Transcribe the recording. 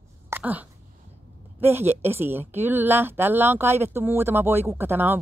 Ah, vehje esiin. Kyllä, tällä on kaivettu muutama voikukka. Tämä on